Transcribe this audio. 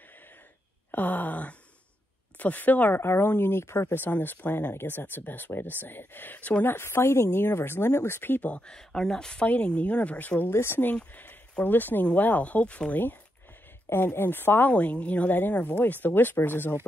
fulfill our own unique purpose on this planet. I guess that's the best way to say it. So we're not fighting the universe. Limitless people are not fighting the universe. We're listening well, hopefully, and following, you know, that inner voice, the whispers, as Oprah